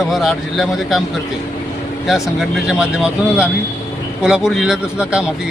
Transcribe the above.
भर 8 जिल्ह्यामध्ये काम करते. त्या संघटनेच्या माध्यमातूनच आम्ही कोल्हापूर जिल्ह्यात सुद्धा काम हाती.